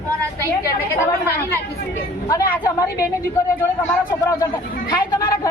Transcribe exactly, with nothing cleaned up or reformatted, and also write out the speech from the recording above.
અને આજે અમારી બેની દીકરીઓ જોડે, અમારા છોકરાઓ જોડે થાય તમારા.